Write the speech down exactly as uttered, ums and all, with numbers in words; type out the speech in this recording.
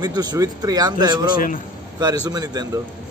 Του Switch τριάντα ευρώ. Ευχαριστούμε, Nintendo.